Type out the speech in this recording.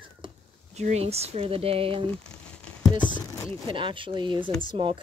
drinks for the day, and this you can actually use in small